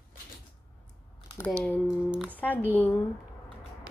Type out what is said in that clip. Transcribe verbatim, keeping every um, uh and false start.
Then, saging.